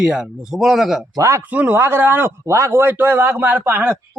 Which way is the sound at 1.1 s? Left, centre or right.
Right.